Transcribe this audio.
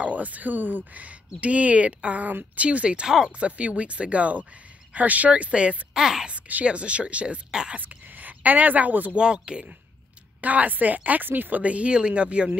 Who did Tuesday Talks a few weeks ago, her shirt says ask. She has a shirt that says ask. And as I was walking, God said, ask me for the healing of your knee.